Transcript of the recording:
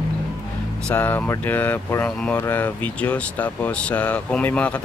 Sa for more videos. Tapos kung may mga